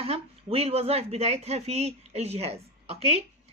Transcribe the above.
والوظائف بتاعتها في الجهاز. Okay.